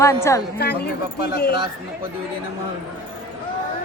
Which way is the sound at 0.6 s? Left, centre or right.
Left.